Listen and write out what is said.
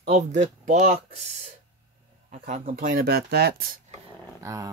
Of the box. I can't complain about that.